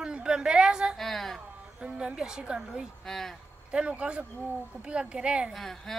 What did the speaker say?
Unipembeleza, unaniambia shika ndo hii. Tena ukaanza kupiga kelele.